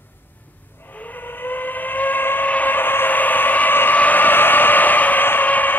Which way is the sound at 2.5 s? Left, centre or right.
Left.